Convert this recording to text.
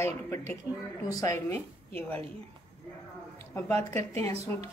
दुपट्टे की to side में ये वाली है। अब बात करते हैं सूट।